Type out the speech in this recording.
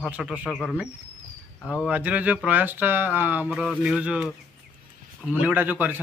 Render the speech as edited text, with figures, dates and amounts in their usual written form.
Harsh trust କର୍ମୀ। ଆଉ ଆଜିର ଯେଉଁ ପ୍ରୟାସଟା ଆମର ନ୍ୟୁଜ୍ ମୁନିଗୁଡ଼ା ଯେଉଁ କରିଛନ୍ତି।